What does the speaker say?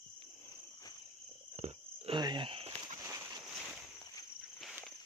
Ayan.